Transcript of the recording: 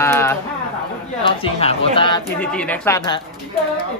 รอบชิงหาโควต้า TCG Nexus ฮะ